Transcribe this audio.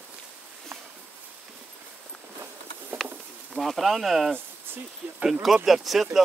Je vais en prendre une coupe de petites là.